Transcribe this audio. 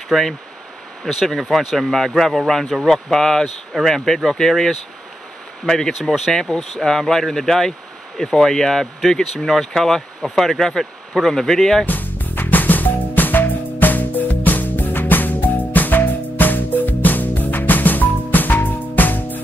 Stream. Let's see if we can find some gravel runs or rock bars around bedrock areas. Maybe get some more samples later in the day. If I do get some nice colour, I'll photograph it, put it on the video.